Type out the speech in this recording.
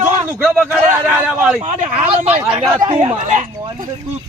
લુગડો બગાડે અરે અરે વાળી. પાડે હાલ અમે. અલ્યા તું મારું મોન ને તું.